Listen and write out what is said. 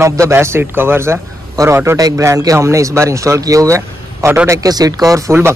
Of the best seat covers है और Autotech brand के हमने इस बार इंस्टॉल किए हुए हैं। ऑटोटेक के seat cover full.